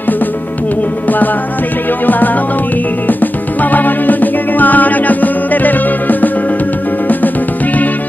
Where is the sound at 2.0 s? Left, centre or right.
Left.